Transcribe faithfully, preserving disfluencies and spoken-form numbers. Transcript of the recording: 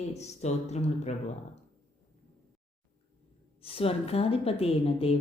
స్తోత్రములు ప్రభువా. స్వర్గాధిపతి అయిన దేవ.